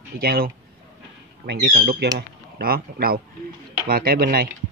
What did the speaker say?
Y chang luôn. Bạn chỉ cần đút vô thôi. Đó, một đầu. Và cái bên này.